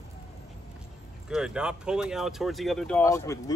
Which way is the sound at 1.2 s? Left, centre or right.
Centre.